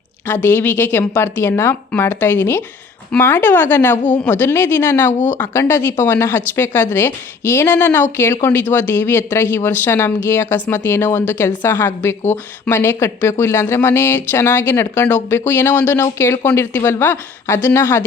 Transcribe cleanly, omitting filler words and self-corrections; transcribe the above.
ಆ ದೇವಿಗೆ ಕೆಂಪಾರತಿಯನ್ನು ಮಾಡ್ತಾಯಿದ್ದೀನಿ. ಮಾಡುವಾಗ ನಾವು ಮೊದಲನೇ ದಿನ ನಾವು ಅಖಂಡ ದೀಪವನ್ನು ಹಚ್ಚಬೇಕಾದ್ರೆ ಏನನ್ನು ನಾವು ಕೇಳ್ಕೊಂಡಿದ್ವೋ ದೇವಿ ಹತ್ರ, ಈ ವರ್ಷ ನಮಗೆ ಅಕಸ್ಮಾತ್ ಏನೋ ಒಂದು ಕೆಲಸ ಆಗಬೇಕು, ಮನೆ ಕಟ್ಟಬೇಕು, ಇಲ್ಲಾಂದರೆ ಮನೆ ಚೆನ್ನಾಗಿ ನಡ್ಕೊಂಡು ಹೋಗಬೇಕು, ಏನೋ ಒಂದು ನಾವು ಕೇಳ್ಕೊಂಡಿರ್ತೀವಲ್ವ, ಅದನ್ನು ಆ.